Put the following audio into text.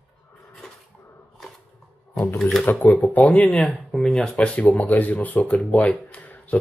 Вот, друзья, такое пополнение у меня. Спасибо магазину Socket Buy за